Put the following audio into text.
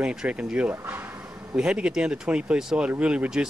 Grandtrek and Dualit. We had to get down to 20 psi to really reduce